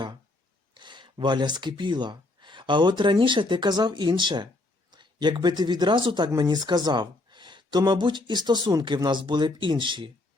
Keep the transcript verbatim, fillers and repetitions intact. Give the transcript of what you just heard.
Валя скипіла. А от раніше ти казав інше. Якби ти відразу так мені сказав, то, мабуть, і стосунки в нас були б інші.